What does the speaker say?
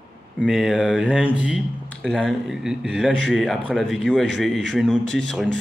Mais lundi, là, je vais, après la vidéo, je vais noter sur une